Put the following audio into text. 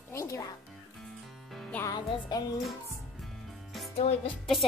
Dankjewel. Ja, dat is een story was best.